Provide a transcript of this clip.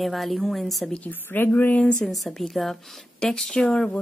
वाली हूँ इन सभी की फ्रेग्रेंस, इन सभी का टेक्सचर, वो।